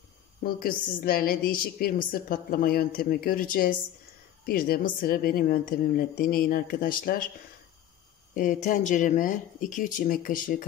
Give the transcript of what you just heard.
Bugün sizlerle değişik bir mısır patlama yöntemi göreceğiz. Bir de mısırı benim yöntemimle deneyin arkadaşlar. Tencereme 2-3 yemek kaşığı